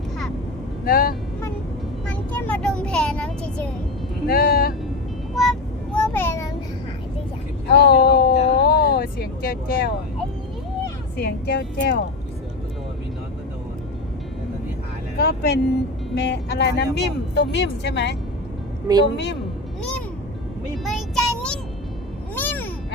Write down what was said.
ผัก เนอะ มันแค่มาดมแผลน้ำเฉย เนอะ ๆว่าแผลน้ำหายหรือยัง โอ้เสียงเจ้าแจ้วเสียงเจ้าแจ้ว มีเสือก็โดน มีน็อตก็โดน แต่ตอนนี้หายแล้ว ก็เป็นเมอะไรนะมิมตัวมิมใช่ไหม มิม ตัวมิม มิม ไม่ใช่มิมมิม